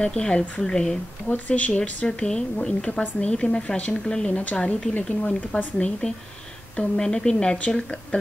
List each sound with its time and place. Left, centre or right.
0.0 s speech: left
1.3 s speech: left
3.9 s a woman's voice: centre
4.3 s speech: left
5.0 s a woman's voice: centre